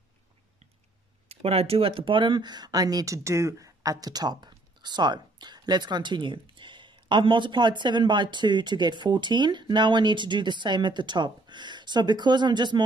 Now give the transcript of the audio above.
What I do at the bottom, I need to do at the top. So let's continue. I've multiplied 7 by 2 to get 14. Now I need to do the same at the top. So because I'm just